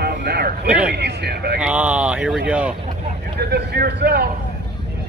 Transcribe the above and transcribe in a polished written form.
An hour. Clearly he's sandbagging. Ah, here we go. You did this to yourself.